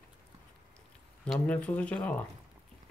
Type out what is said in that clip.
Na mě to zažrala.